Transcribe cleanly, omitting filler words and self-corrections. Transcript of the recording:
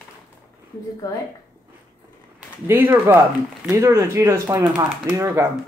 Is it good? These are good. These are the Cheetos Flamin' Hot. These are good.